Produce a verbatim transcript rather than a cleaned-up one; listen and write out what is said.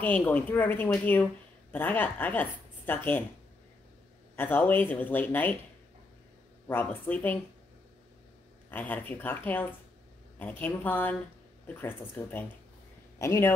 Going through everything with you, but I got I got stuck in. As always, it was late night. Rob was sleeping. I'd had a few cocktails, and I came upon the crystal scooping. And you know,